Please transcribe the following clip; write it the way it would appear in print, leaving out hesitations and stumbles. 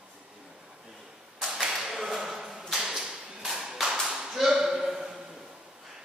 10。